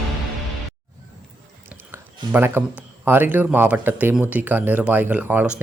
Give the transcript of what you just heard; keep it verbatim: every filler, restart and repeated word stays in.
வணக்கம். அரியலூர் மாவட்ட தேமுதிக நிர்வாகிகள் ஆலோசனை.